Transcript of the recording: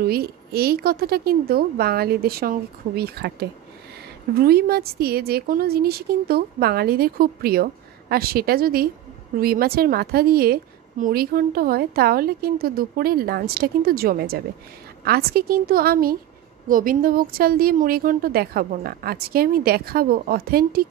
রুই, এই কথাটা কিন্তু বাঙালিদের সঙ্গে খুবই খাটে। রুই মাছ দিয়ে যে কোনো জিনিসই কিন্তু বাঙালিদের খুব প্রিয়। আর সেটা যদি রুই মাছের মাথা দিয়ে মুড়িঘণ্ট হয় তাহলে কিন্তু দুপুরের লাঞ্চটা কিন্তু জমে যাবে। আজকে কিন্তু আমি গোবিন্দভোগ চাল দিয়ে মুড়িঘণ্ট দেখাবো না, আজকে আমি দেখাবো অথেন্টিক।